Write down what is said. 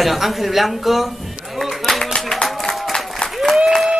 Bueno, Ángel Blanco.